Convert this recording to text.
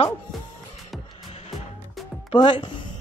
But